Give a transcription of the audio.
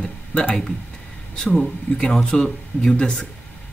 the IP. So you can also give this.